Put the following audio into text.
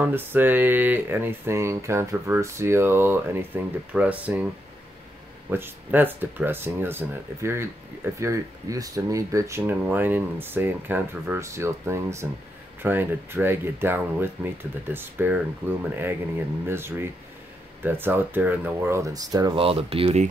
To say, anything controversial, anything depressing, which that's depressing, isn't it? If you're used to me bitching and whining and saying controversial things and trying to drag you down with me to the despair and gloom and agony and misery that's out there in the world instead of all the beauty.